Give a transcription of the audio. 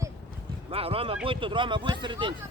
Рома, будь тут, Рома, будь серединці.